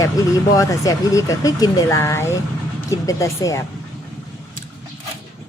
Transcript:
บอีหลีบ่ถ้าแซ่บอีหลีก็คือกินได้หลาย กินเป็นตาแซ่บ